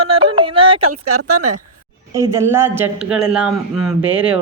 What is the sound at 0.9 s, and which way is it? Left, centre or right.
Speech, right.